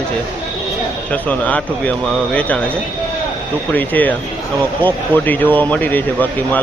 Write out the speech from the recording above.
છે. 608 રૂપિયામાં વેચાણ છે. ટુકડી છે, આમાં કોક કોઢી જોવા મળી રહી છે, બાકી માલ.